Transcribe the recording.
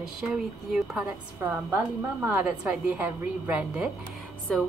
Share with you products from Balimama. That's right, they have rebranded. So